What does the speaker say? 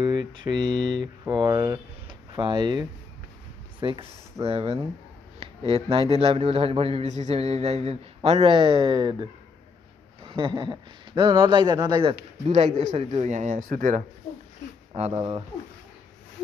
3, 4, 5, 6, 7, 8, 9, 10, 11, 12, 13, 14, 15, 16, 17, 18, 9, 10, 100. No, not like that, not like that. Do like this. यसरी त्यो यहाँ सुतेर। ल ल।